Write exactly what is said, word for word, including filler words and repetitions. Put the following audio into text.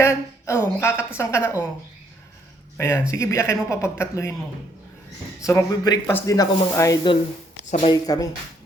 Yan. Oh, makakatasan ka na, oh. Ayan. Sige, biyakin mo pa pagtatluhin mo. So, magbe-breakfast din ako, mga idol. Sabay kami.